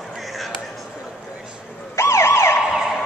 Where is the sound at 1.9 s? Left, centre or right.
Left.